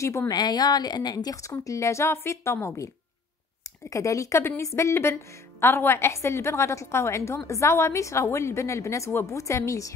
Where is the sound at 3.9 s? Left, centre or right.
Left.